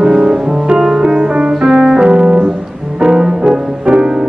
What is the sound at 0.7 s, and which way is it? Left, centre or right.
Music, centre.